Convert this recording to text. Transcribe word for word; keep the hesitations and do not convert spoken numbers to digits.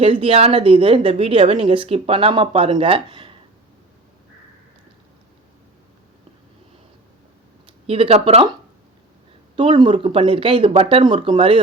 ஹெல்த்தியானது இது. இந்த வீடியோவை நீங்கள் ஸ்கிப் பண்ணாமல் பாருங்கள். இதுக்கப்புறம் தூள் முறுக்கு பண்ணியிருக்கேன். இது பட்டர் முறுக்கு மாதிரி.